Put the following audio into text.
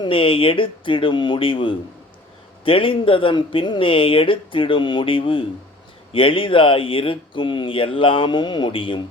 எடுத்திடும் முடிவு, தெளிந்ததன் பின்னே எடுத்திடும் முடிவு எளிதாயிருக்கும், எல்லாமும் முடியும்.